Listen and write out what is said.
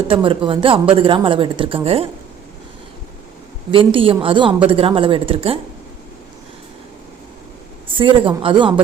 உளுத்தம் பருப்பு வந்து 50 கிராம் அளவு எடுத்திருக்கேங்க. வெந்தயம் அதுவும் 50 கிராம் அளவு எடுத்திருக்கேன். சீரகம் அதுவும் 50